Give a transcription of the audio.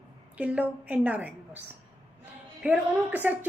کلو اینا رہ گئی بس۔ فیر اوہنوں کسے۔